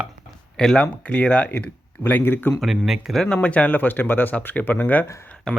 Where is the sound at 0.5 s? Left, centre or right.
Centre.